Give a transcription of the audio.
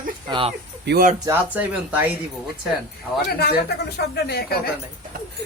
Viewer যা চাইবেন তাই দিব, বুঝছেন? কোনো শব্দ নেই এখানে। কথা নাই।